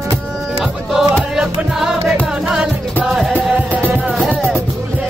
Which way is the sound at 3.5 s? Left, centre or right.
Centre.